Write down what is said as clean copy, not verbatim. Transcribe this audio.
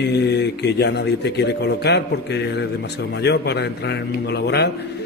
Que ya nadie te quiere colocar porque eres demasiado mayor para entrar en el mundo laboral.